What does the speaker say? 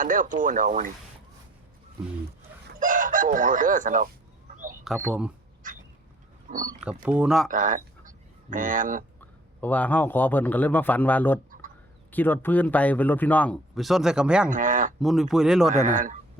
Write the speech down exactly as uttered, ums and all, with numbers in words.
เด้อปูนดอกมื้อนี้ อืม โป่งรถเด้อซั่นดอก ครับผม กับปูเนาะ ก็แม่น เพราะว่าเฮาขอเพิ่นก็เลยมาฝันว่ารถขี่รถพื้นไปเป็นรถพี่น้อง ไปส้นใส่กำแพง แม่ หมุนปุยๆเลยรถอะนะ แม่น